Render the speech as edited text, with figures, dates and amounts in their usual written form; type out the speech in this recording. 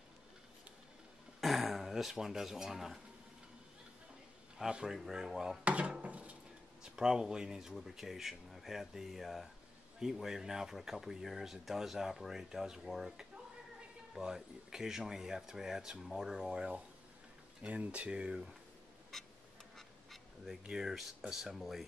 This one doesn't want to operate very well. It probably needs lubrication. I've had the Heatwave now for a couple years. It does operate, does work, but occasionally you have to add some motor oil into the gears assembly.